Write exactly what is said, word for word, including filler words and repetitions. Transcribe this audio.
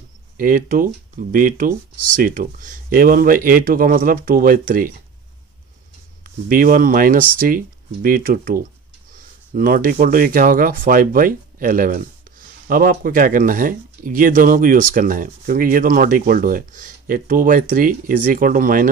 A two B two C two. A one by A two का मतलब two by three, B one minus three, B two two, not equal to ये क्या होगा five by eleven. अब आपको क्या करना है, ये दोनों को यूज़ करना है क्योंकि ये तो not equal to है। ये two by three is equal to minus.